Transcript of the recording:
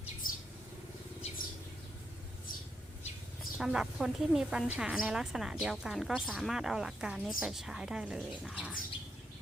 สำหรับคนที่มีปัญหาในลักษณะเดียวกันก็สามารถเอาหลักการนี้ไปใช้ได้เลยนะคะ